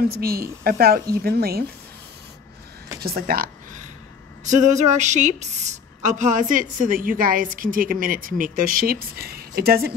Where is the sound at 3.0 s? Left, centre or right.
Right.